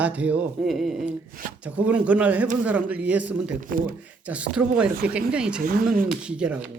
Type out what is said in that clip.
돼요. 예. 자, 그거는 그날 해본 사람들 이해했으면 됐고, 자, strobe가 이렇게 굉장히 재밌는 기계라고.